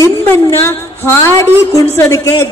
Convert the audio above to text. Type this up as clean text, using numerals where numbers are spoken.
ನಿಮ್ಮನ್ನ ಹಾಡಿ ಕುಣಿಸೋದಕ್ಕೆ.